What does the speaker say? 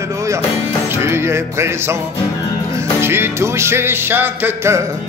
Alléluia. Tu es présent, tu touches chaque cœur.